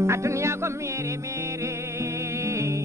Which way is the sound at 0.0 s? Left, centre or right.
Right.